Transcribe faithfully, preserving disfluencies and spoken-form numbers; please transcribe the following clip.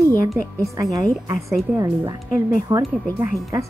Siguiente es añadir aceite de oliva, el mejor que tengas en casa.